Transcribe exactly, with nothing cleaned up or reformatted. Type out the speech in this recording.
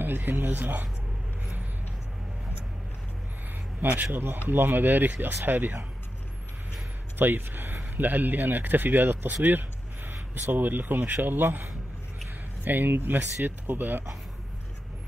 هذه المزرعة ما شاء الله، اللهم بارك لأصحابها. طيب، لعلي أنا أكتفي بهذا التصوير، أصور لكم إن شاء الله عند مسجد قباء.